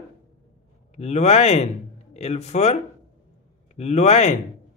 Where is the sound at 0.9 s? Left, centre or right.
Left.